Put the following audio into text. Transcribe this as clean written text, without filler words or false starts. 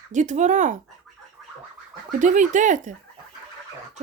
Дітвора, куди ви йдете?